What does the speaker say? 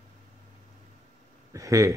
He.